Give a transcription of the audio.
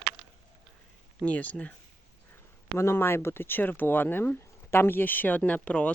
Ніжне. Воно має бути червоним. Там є ще одне просто.